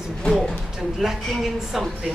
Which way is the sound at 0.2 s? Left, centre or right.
Centre.